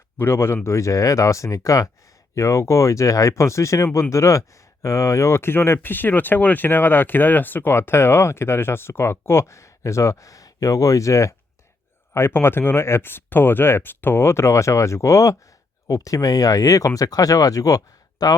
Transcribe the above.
무료 버전도 이제 나왔으니까 요거 이제 아이폰 쓰시는 분들은 요거 기존에 PC로 채굴을 진행하다가 기다렸을 것 같아요. 기다리셨을 것 같고, 그래서 요거 이제 아이폰 같은 경우는 앱스토어죠. 앱스토어 들어가셔가지고 옵티메이아이 검색하셔가지고.